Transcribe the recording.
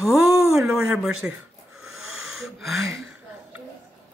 Oh, Lord have mercy. Ay.